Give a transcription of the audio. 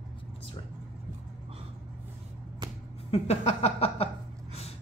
That's right.